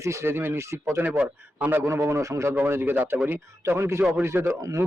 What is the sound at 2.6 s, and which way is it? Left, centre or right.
A man's voice, right.